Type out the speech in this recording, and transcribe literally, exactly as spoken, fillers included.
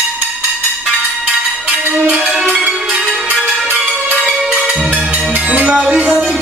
La vida.